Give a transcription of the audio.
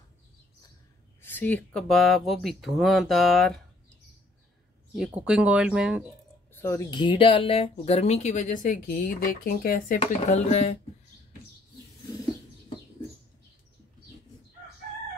सीख कबाब, वो भी धुआंधार। ये कुकिंग ऑयल में सॉरी घी डाल है, गर्मी की वजह से घी देखें कैसे पिघल रहे हैं।